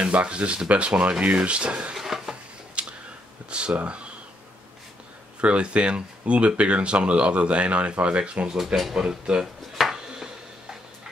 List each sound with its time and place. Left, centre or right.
0.0 s speech: right
2.0 s stir: centre
2.7 s a sound: centre
3.4 s speech: right
5.4 s speech: right
8.9 s a sound: centre